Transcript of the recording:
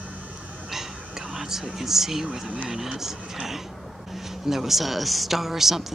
Go out so we can see where the moon is. Okay. And there was a star or something.